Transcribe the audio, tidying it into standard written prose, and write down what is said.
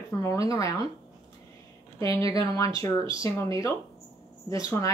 From rolling around. Then you're going to want your single needle. This one I